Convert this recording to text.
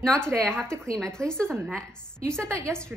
Not today, I have to clean. My place is a mess. You said that yesterday.